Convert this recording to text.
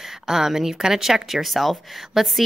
and you've kind of checked yourself. Let's see.